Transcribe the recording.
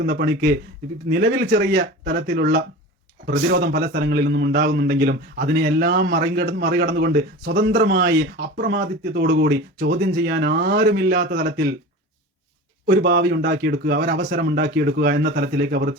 പണിക്ക് നിലവിൽ ചെറിയ തലത്തിലുള്ള പ്രതിരോധം പല സ്ഥലങ്ങളിൽ നിന്നും ഉണ്ടാകുന്നുണ്ടെങ്കിലും അതിനെയെല്ലാം മറികടന്നുകൊണ്ട് സ്വതന്ത്രമായി അപ്രമാദിത്യത്തോടുകൂടി ചോദ്യം ചെയ്യാൻ ആരുമില്ലാത്ത തലത്തിൽ ഒരു ഭാവി ഉണ്ടാക്കിയെടുക്കുക, ഒരവസരം ഉണ്ടാക്കിയെടുക്കുക എന്ന തലത്തിലേക്ക് അവർ.